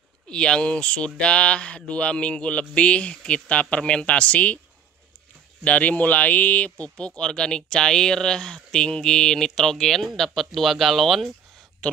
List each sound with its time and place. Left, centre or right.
0.3 s speech: centre
5.6 s speech: centre